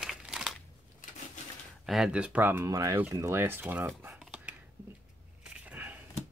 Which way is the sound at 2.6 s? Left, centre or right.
Right.